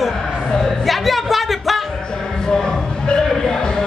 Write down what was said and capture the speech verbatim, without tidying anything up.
Yadeɛ mpa de pa.